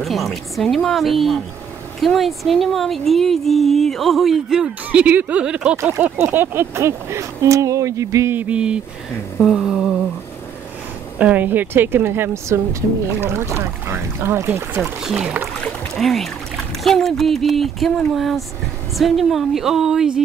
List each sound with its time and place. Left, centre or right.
0.0 s speech: centre
6.1 s speech: right
8.3 s humming: centre
11.1 s speech: centre
14.8 s humming: centre
15.6 s speech: centre